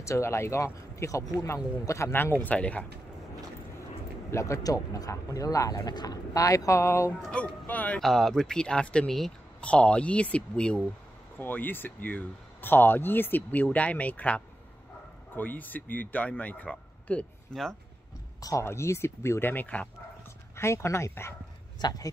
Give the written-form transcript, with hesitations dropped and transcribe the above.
เจออะไรก็ที่เขาพูดมางงก็ทำหน้างงใส่เลยค่ะ แล้วก็จบนะคะ วันนี้เราลาแล้วนะคะ Bye, Paul. Oh, bye. Repeat after me. ขอ 20 วิว ขอ20วิว ขอ 20 วิวได้ไหมครับ ขอ20วิวได้ไหมครับ Good. Yeah. ขอ 20 วิวได้ไหมครับ ให้เขาหน่อยไป จัดให้